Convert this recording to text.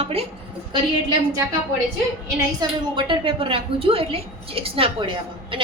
આપણે કરીએ એટલે આમ ચાકા પડે છે, એના હિસાબે હું બટર પેપર રાખું છું, એટલે ચેક્સ ના પડે આમાં. અને